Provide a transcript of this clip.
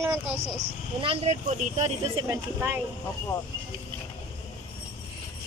Naman tayo, sis? 100 po dito, dito 75. Opo.